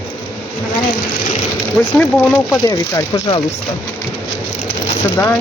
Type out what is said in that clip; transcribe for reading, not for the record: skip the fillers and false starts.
Возьми, бо воно впаде, Віталь, пожалуйста. Це.